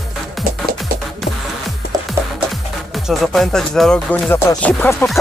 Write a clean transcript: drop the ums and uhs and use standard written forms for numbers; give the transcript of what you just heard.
To trzeba zapamiętać, za rok go nie zapraszam. Się pchasz pod